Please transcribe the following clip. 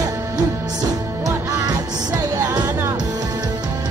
You see what I'm saying?